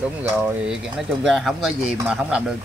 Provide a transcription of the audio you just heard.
Đúng rồi, nói chung ra không có gì mà không làm được.